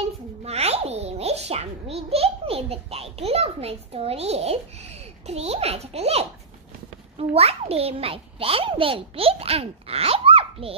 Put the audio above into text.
My name is Shamvi Dhekne. The title of my story is Three Magical Eggs. One day my friend Dilpreet and I were playing.